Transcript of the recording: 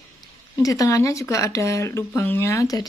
Di tengahnya juga ada lubangnya, jadi